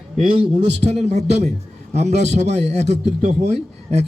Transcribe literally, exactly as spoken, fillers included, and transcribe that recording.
এই অনুষ্ঠানের মাধ্যমে আমরা সবাই একত্রিত হই।